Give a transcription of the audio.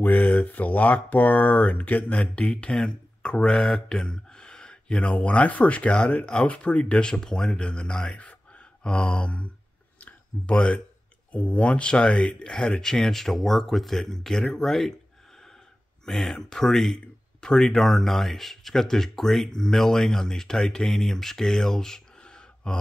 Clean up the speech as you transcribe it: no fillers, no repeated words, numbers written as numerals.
With the lock bar and getting that detent correct. And, you know, when I first got it, I was pretty disappointed in the knife. But once I had a chance to work with it and get it right, man, pretty darn nice. It's got this great milling on these titanium scales.